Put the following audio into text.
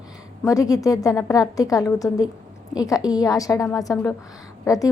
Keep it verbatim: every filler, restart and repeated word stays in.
మురిగితే ధనప్రాప్తి కలుగుతుంది. ఇక ఈ ఆషాఢ మాసంలో ప్రతి.